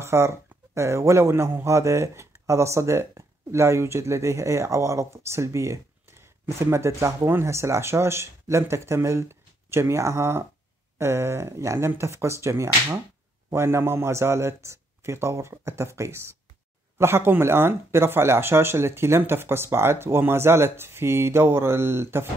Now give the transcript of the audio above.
آخر، ولو أنه هذا الصدأ لا يوجد لديه أي عوارض سلبية. مثل ما تلاحظون هسه الأعشاش لم تكتمل جميعها، يعني لم تفقس جميعها، وإنما ما زالت في طور التفقيس. راح أقوم الآن برفع الأعشاش التي لم تفقس بعد وما زالت في دور التفقيس.